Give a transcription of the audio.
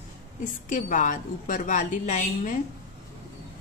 इसके बाद ऊपर वाली लाइन में।